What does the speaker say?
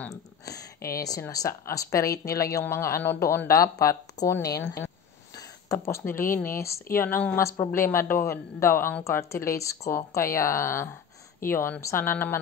Eh, aspirate nila yung mga ano doon dapat kunin. Tapos nilinis. Yun ang mas problema daw ang cartilage ko. Kaya yun, sana naman.